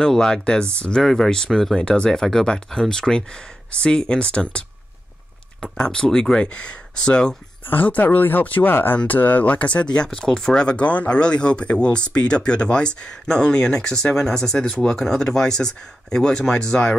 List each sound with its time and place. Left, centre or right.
0.0 s speech: centre
1.8 s speech: centre
7.6 s speech: left
9.5 s speech: left
10.0 s speech: centre